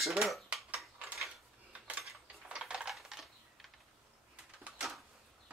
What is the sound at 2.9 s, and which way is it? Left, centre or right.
Typing, centre.